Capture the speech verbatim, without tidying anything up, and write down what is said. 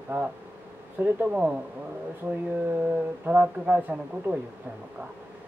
か、それともそういうトラック会社のことを言ってるのか。